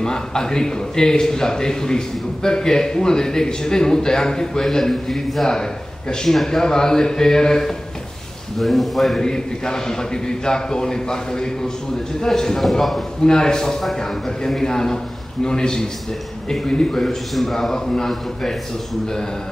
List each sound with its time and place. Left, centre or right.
0.0 s a man's voice: centre
8.5 s a man's voice: centre
9.2 s a man's voice: centre
17.3 s a man's voice: centre
17.6 s a man's voice: centre